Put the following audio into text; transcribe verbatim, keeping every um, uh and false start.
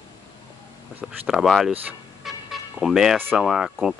Os trabalhos começam a acontecer.